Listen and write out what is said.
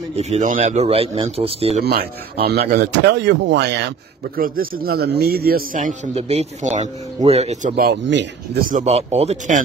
If you don't have the right mental state of mind. I'm not going to tell you who I am because this is not a media-sanctioned debate forum where it's about me. This is about all the candidates.